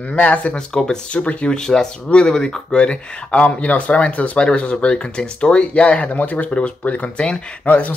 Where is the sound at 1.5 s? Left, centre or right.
Centre.